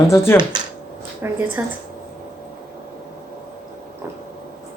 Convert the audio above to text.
Ben tatıyorum. Önce tat.